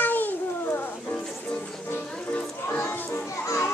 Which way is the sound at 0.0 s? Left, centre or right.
Left.